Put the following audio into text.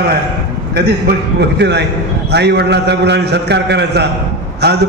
आहे, कधीच भक्ती नाही. आई वडिलाचा मुलांनी सत्कार करायचा. हा जो.